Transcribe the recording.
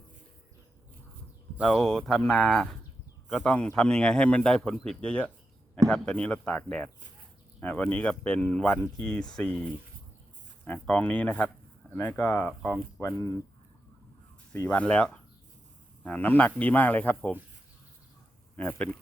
เราทำนา ก็ต้องทำยังไงให้มันได้ผลผลิตเยอะๆนะครับตอนนี้เราตากแดด วันนี้ก็เป็นวันที่4กองนี้นะครับอันนั้นก็กองวัน4วันแล้ว น้ำหนักดีมากเลยครับผม เป็น